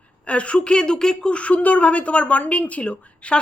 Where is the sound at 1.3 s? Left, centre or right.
Left.